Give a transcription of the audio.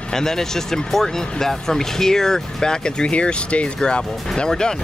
And then it's just important that from here back and through here stays gravel. Then we're done.